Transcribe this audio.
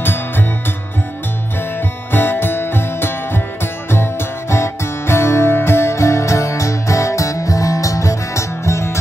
(no speech)